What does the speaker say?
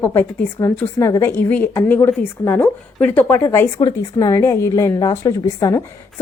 పప్పు అయితే తీసుకున్నాను. చూస్తున్నారు కదా, ఇవి అన్నీ కూడా తీసుకున్నాను. వీటితో పాటు రైస్ కూడా తీసుకున్నానండి. అవి నేను లాస్ట్లో చూపిస్తాను. సో